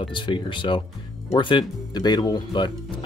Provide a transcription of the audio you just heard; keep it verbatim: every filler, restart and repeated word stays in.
This figure. So worth it, debatable, but